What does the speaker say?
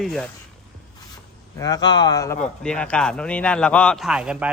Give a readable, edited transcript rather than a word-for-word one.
เดือด แล้วก็ระบบเรียงอากาศโน่นนี่นั่น แล้วก็ถ่ายกันไป